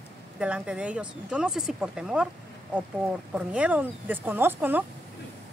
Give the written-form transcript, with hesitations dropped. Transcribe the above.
Delante de ellos. Yo no sé si por temor o por miedo, desconozco, ¿no?